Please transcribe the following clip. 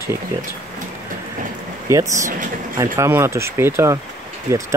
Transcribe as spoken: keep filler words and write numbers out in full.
Wird. Jetzt, ein paar Monate später, wird